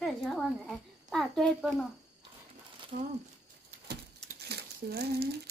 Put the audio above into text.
Cái giờ ăn này, à tôi bên nó. Không. Sữa.